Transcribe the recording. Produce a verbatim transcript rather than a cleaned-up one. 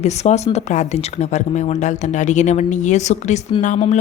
విశ్వాసంతో ప్రార్థించుకునే వారికి మేము ఉండాలి తండ్రి. అడిగినవన్నీ యేసుక్రీస్తు నామంలో.